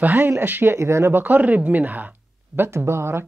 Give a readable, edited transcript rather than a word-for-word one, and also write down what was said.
فهاي الأشياء إذا أنا بقرب منها بتبارك.